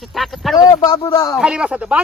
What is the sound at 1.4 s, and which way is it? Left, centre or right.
Speech, right.